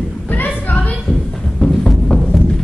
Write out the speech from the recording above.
What is, Robin?